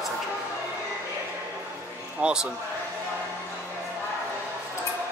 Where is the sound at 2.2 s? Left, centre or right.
Centre.